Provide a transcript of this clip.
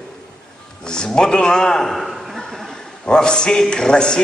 С бодуна во всей красе.